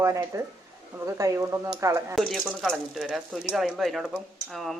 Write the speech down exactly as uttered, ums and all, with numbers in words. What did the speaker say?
പോകാനായിട്ട് നമുക്ക് കൈ കൊണ്ടൊന്ന് കള തൊലിയൊക്കെ ഒന്ന് കളഞ്ഞിട്ട് വരാം. തൊലി കളയുമ്പോൾ അതിനോടൊപ്പം.